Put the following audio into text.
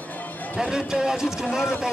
فنريد تواجدكم هذا.